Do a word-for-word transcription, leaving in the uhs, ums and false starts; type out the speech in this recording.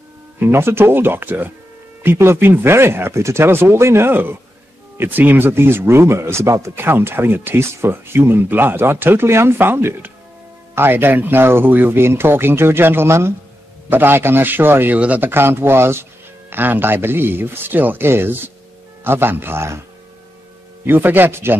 Not at all, Doctor. People have been very happy to tell us all they know. It seems that these rumors about the Count having a taste for human blood are totally unfounded. I don't know who you've been talking to, gentlemen, but I can assure you that the Count was, and I believe still is, a vampire. You forget, gentlemen,